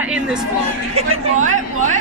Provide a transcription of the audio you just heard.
In this vlog. Wait, what? What?